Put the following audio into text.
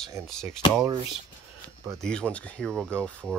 And $6. But these ones here will go for